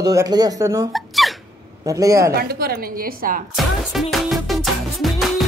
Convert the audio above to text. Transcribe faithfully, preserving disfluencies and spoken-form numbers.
ఎట్లా చేస్తాను? ఎట్లా చేయాలి? పండుకోరా, నేను చేస్తా.